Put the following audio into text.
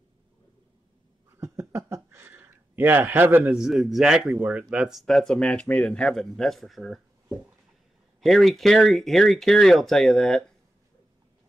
Yeah, heaven is exactly where that's a match made in heaven, that's for sure. Harry Caray will tell you that.